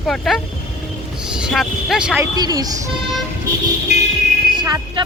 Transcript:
কটা? 7:37, 7টা।